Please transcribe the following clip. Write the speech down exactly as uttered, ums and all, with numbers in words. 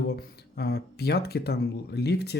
п'ятки, там, лікті.